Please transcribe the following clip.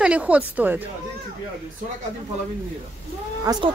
Лихот стоит? 41 половина лира. А сколько?